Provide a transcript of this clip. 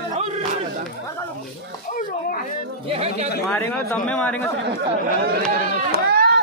मारेंगे, दम में मारेंगे।